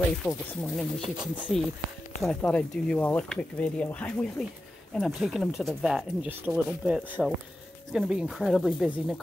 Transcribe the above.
Playful this morning, as you can see, so I thought I'd do you all a quick video. Hi, Willie. And I'm taking him to the vet in just a little bit, so it's going to be incredibly busy.